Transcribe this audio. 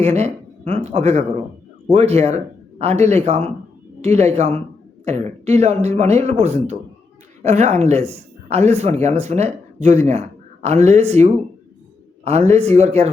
এখানে অপেক্ষা করো। Wait here until I come, till I come. Till, until মানে হলো পর্যন্ত। এখন আনলেস, আনলেস মানে কি? আনলেস মানে যদি না। Unless you are careful.